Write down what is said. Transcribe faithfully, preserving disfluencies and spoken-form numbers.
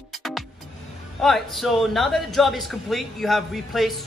All right, so now that the job is complete, you have replaced